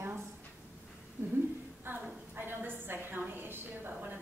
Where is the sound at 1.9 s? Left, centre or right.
Right.